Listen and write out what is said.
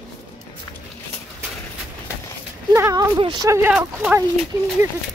Now I'm going to show you how quiet you can hear the